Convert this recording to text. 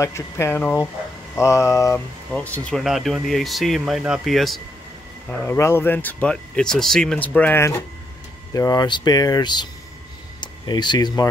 Electric panel. Well, since we're not doing the AC, it might not be as relevant, but it's a Siemens brand. There are spares. AC's marked.